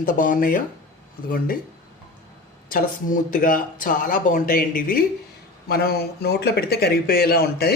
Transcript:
ఎంత బాగున్నాయో అదిగోండి, చాలా స్మూత్గా చాలా బాగుంటాయండి ఇవి. మనం నోట్లో పెడితే కరిగిపోయేలా ఉంటాయి.